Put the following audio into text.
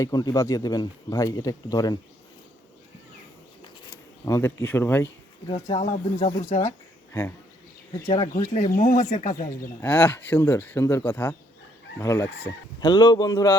আইকনটি বাজিয়ে দেবেন। ভাই এটা একটু ধরেন, আমাদের কিশোর ভাই। এটা হচ্ছে আলাউদ্দিন জাদুর চেরাগ। হ্যাঁ, এই চেরাগ ঘষলে মৌমাছির কাছে আসবে না। সুন্দর সুন্দর কথা, ভালো লাগছে। হ্যালো বন্ধুরা,